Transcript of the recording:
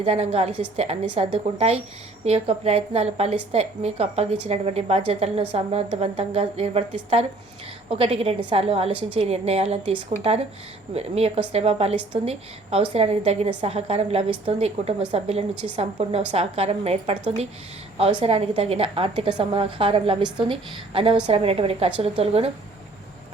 నిదానంగా ఆలోచిస్తే అన్ని సర్దుకుంటాయి. మీ యొక్క ప్రయత్నాలు ఫలిస్తాయి. మీకు అప్పగించినటువంటి బాధ్యతలను సమర్థవంతంగా నిర్వర్తిస్తారు. ఒకటికి రెండు సార్లు ఆలోచించి నిర్ణయాలను తీసుకుంటారు. మీ యొక్క శ్రమ ఫలిస్తుంది. అవసరానికి తగిన సహకారం లభిస్తుంది. కుటుంబ సభ్యుల నుంచి సంపూర్ణ సహకారం ఏర్పడుతుంది. అవసరానికి తగిన ఆర్థిక సహకారం లభిస్తుంది. అనవసరమైనటువంటి ఖర్చులు తొలగును.